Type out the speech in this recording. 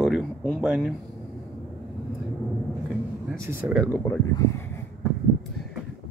Un baño. Okay. A ver si se ve algo por aquí.